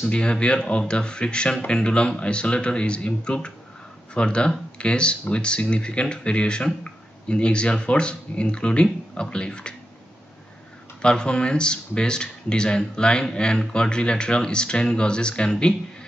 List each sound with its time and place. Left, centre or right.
0.1 s speech: centre
11.0 s speech: centre